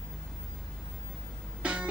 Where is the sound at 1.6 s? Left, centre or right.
Right.